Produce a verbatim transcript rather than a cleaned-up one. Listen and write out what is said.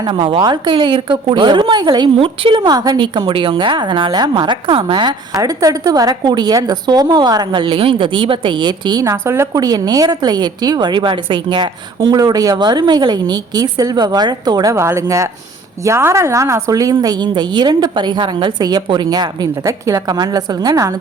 நம்ம வாழ்க்கையில இருக்கக்கூடிய வறுமைகளை முற்றிலுமாக நீக்க முடியுங்க. அதனால மறக்காம அடுத்தடுத்து வரக்கூடிய இந்த சோமவாரங்கள்லையும் இந்த தீபத்தை ஏற்றி, நான் சொல்லக்கூடிய நேரத்துல ஏற்றி வழிபாடு செய்யுங்க. உங்களுடைய வறுமைகளை நீக்கி செல்வ வளத்தோட வாழுங்க. யாரெல்லாம் நான் சொல்லியிருந்த இந்த இரண்டு பரிகாரங்கள் செய்ய போறீங்க அப்படின்றத கீழே கமெண்ட்ல சொல்லுங்க. நானும்.